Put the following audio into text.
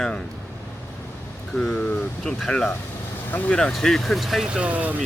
그 좀 달라. 한국이랑 제일 큰 차이점이.